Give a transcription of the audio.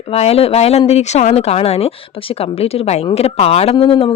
വയലന്തരീക്ഷമാണ് കാണാൻ. പക്ഷെ കംപ്ലീറ്റ് ഒരു ഭയങ്കര പാടം എന്നൊന്നും നമുക്ക്.